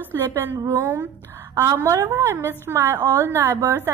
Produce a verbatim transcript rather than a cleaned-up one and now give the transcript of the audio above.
Sleep in room. Uh, moreover, I missed my old neighbors.